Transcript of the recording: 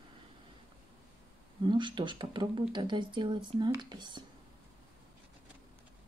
Ну что ж, попробую тогда сделать надпись.